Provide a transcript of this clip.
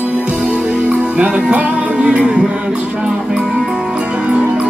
Now they call you Prince Charming.